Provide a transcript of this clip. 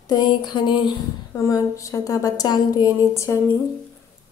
তো এইখানে আমার সাথে আবার চাল ধুয়ে নিচ্ছি আমি।